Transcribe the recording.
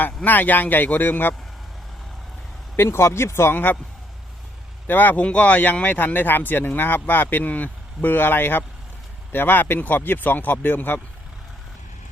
หน้ายางใหญ่กว่าเดิมครับ เป็นขอบ22ครับ แต่ว่าผมก็ยังไม่ทันได้ถามเสียหนึ่งนะครับ ว่าเป็นเบอร์อะไรครับ แต่ว่าเป็นขอบ22ขอบเดิมครับ